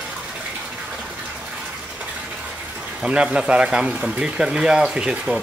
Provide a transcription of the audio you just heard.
हमने अपना सारा काम कंप्लीट कर लिया, फिशेस को।